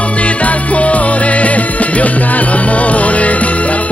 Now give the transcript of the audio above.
Dal cuore, mio caro amore.